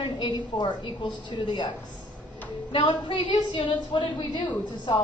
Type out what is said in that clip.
84 equals 2 to the x. Now in previous units, what did we do to solve?